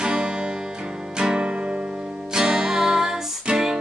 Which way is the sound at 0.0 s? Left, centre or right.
Centre.